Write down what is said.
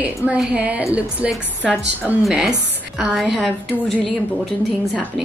My hair looks like such a mess. I have two really important things happening.